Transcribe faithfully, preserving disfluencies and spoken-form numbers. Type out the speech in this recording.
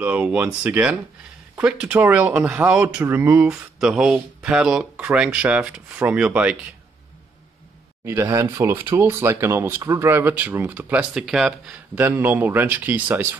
Hello once again. Quick tutorial on how to remove the whole pedal crankshaft from your bike. Need a handful of tools like a normal screwdriver to remove the plastic cap, then normal wrench key size.